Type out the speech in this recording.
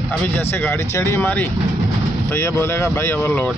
अभी जैसे गाड़ी चढ़ी हमारी तो ये बोलेगा भाई ओवरलोड।